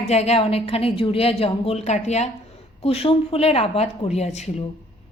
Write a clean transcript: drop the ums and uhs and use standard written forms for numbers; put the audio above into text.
জায়গায় অনেকখানি জুড়িয়া জঙ্গল কাটিয়া কুসুম ফুলের আবাদ করিয়াছিল।